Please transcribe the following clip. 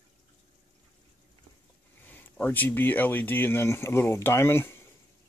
RGB LED and then a little diamond.